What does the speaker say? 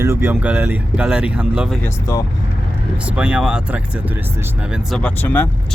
Lubią galerii handlowych, jest to wspaniała atrakcja turystyczna, więc zobaczymy.